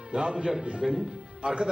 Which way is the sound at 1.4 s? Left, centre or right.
Right.